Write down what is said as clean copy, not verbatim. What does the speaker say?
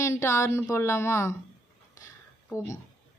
Into ஆறுன்னு போடலாமா?